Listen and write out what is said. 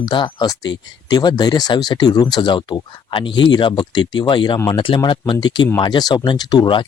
असते. तेव्हा धैर्य सावीसाठी रूम सजावतो आणि हे इरा बघते. तेव्हा इरा मनातल्या मनात म्हणते की माझ्या स्वप्नांची तू राख.